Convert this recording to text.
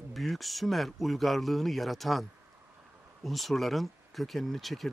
Büyük Sümer uygarlığını yaratan unsurların kökenini, çekirdeğini.